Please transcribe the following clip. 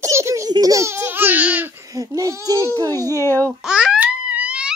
Tickle you, I tickle you, I tickle you.